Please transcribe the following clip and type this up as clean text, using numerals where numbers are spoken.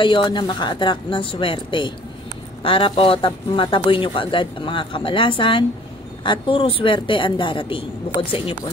Kayo na maka-attract ng swerte para po mataboy nyo kaagad ang mga kamalasan at puro swerte ang darating. Bukod sa inyo po.